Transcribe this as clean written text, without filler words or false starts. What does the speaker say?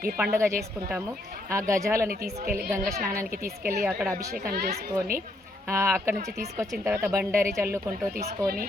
ఈ పండుగ చేసుకుంటాము. ఆ గజాలని తీసుకెళ్ళి గంగ స్నానానికి తీసుకెళ్ళి అక్కడ అభిషేకం చేసుకొని, అక్కడ నుంచి తీసుకొచ్చిన తర్వాత బండారి చల్లుకుంటూ తీసుకొని.